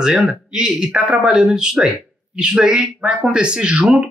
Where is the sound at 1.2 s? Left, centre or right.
Centre.